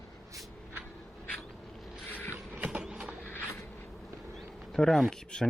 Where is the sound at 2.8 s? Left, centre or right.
Centre.